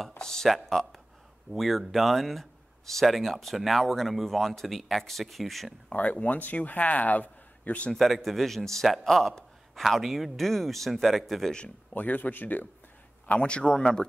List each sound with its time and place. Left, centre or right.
0.2 s a sound: centre
0.5 s a man's voice: centre
5.9 s a man's voice: left
7.9 s a man's voice: centre
11.9 s a man's voice: left
13.3 s speech: left